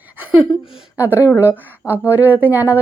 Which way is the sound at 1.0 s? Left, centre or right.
Right.